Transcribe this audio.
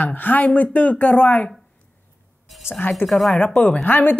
24 Karat, 24 Karat rapper mày, 24.